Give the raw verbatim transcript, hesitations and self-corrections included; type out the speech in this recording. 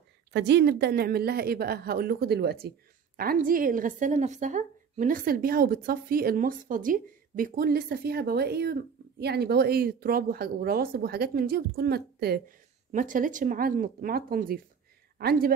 فدي نبدأ نعمل لها إيه بقى، هقول لكم دلوقتي. عندي الغسالة نفسها بنغسل بيها وبتصفي المصفى دي، بيكون لسه فيها بواقي، يعني بواقي تراب ورواسب وحاجات من دي، وبتكون ما ما اتشالتش مع مع التنظيف. عندي بقى.